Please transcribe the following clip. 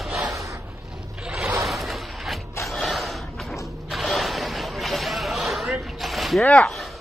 Yeah.